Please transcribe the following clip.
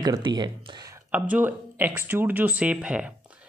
करती है। अब जो एक्सट्रूड जो शेप है।